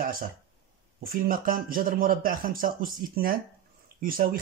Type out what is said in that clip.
وفي المقام جذر مربع 5 أس 2 يساوي.